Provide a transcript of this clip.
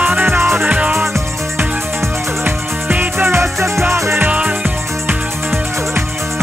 On and on and on. Keep the rush just coming on.